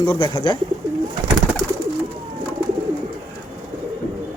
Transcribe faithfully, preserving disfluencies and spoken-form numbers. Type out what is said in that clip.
সুন্দর দেখা যায়।